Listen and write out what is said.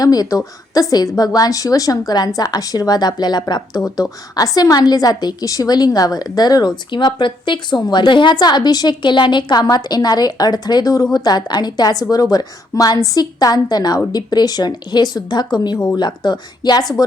येतो, तसेच भगवान शिवशंकरांचा आशीर्वाद आपल्याला प्राप्त होतो. असे मानले जाते की शिवलिंगावर दररोज किंवा प्रत्येक सोमवारी दह्याचा अभिषेक केल्याने कामात येणारे अडथळे दूर होतात आणि त्याचबरोबर मानसिक ताणतणाव, डिप्रेशन हे सुद्धा कमी होऊ लागतं. याचबरोबर.